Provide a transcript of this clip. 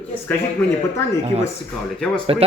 Скажіть мені питання, які вас цікавлять. Я вас